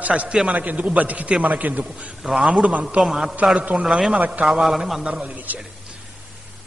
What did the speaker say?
చస్తే మనకెందుకు, బతికితే మనకెందుకు, రాముడు మనతో మాట్లాడుతుండడమే మనకు కావాలని మందరిని వదిలించాడు.